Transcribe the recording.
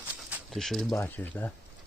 Ти щось бачиш, да?